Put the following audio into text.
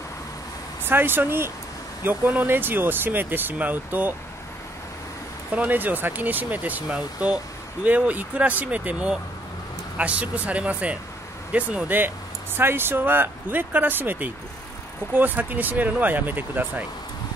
最初に横のネジを締めてしまうと、このネジを先に締めてしまうと、上をいくら締めても圧縮されません。ですので、最初は上から締めていく。ここを先に締めるのはやめてください。